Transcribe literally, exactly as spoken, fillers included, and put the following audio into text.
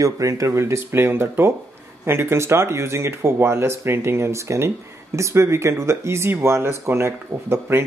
Your printer will display on the top and you can start using it for wireless printing and scanning. This way we can do the easy wireless connect of the printer.